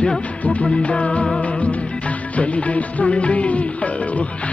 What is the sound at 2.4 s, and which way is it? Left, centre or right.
Music, left.